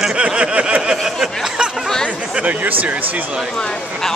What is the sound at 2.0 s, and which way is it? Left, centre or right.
Speech, right.